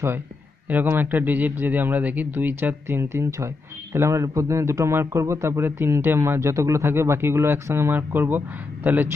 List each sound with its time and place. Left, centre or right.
0.7 s a man's voice: right